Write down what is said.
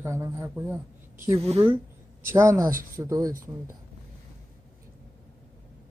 가능하고요. 기부를 제한하실 수도 있습니다.